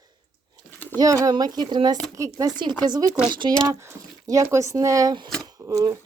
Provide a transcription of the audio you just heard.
Я вже макітри настільки звикла, що я якось не.